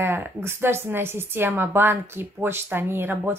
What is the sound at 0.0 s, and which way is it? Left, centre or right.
A woman's voice, right.